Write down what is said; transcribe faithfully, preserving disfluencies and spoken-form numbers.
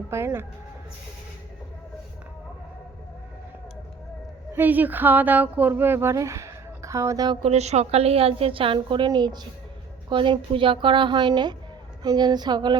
পায় না। এই যে খাওয়া দাওয়া করবো এবারে। খাওয়া দাওয়া করে সকালেই আজকে চান করে নিয়েছি, কদিন পূজা করা হয় না, এই জন্য সকালে।